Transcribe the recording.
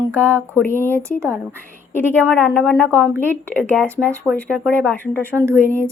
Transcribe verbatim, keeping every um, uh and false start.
লঙ্কা খড়িয়ে নিয়েছি। তো এদিকে আমার রান্নাবান্না complete, gas mass পরিষ্কার করে বাসন টাসন ধুয়ে নিয়েছি।